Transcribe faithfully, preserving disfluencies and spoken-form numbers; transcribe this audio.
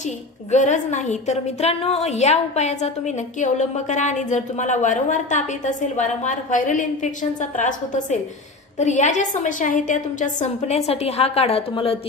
गरज नाही. तर मित्रांनो, या उपायाचा तुम्ही नक्की अवलंब करा आणि जर तुम्हाला वारंवार ताप येत असेल, वारंवार व्हायरल इन्फेक्शनचा त्रास होत असेल तर या ज्या समस्या आहेत त्या तुमच्या संपण्यासाठी हा काढा तुम्हाला अति.